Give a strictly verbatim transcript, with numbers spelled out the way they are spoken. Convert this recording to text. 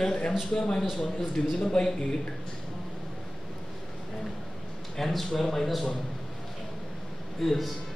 That n square minus one is divisible by eight. N square minus one is.